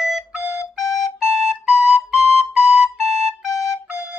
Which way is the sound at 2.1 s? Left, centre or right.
Centre.